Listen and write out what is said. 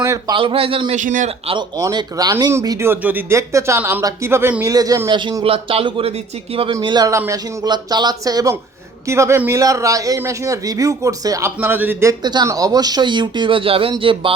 pulveriser মেশিনের আরও অনেক রানিং ভিডিও যদি দেখতে চান, আমরা কিভাবে মিলে যে মেশিনগুলো চালু করে দিচ্ছি, কিভাবে মিলাররা মেশিনগুলো চালাচ্ছে এবং কিভাবে মিলাররা এই মেশিনের রিভিউ করছে, আপনারা যদি দেখতে চান অবশ্যই ইউটিউবে যাবেন, যে